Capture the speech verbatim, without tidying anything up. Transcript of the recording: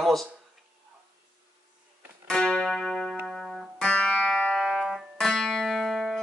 Estamos.